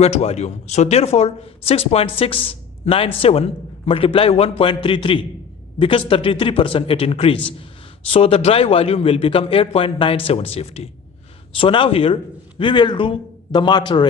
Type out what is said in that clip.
Wet volume. So therefore 6.697 multiply 1.33, because 33% it increase. So the dry volume will become 8.97 CFT. So now here we will do the mortar.